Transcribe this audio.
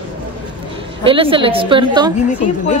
Él es el experto.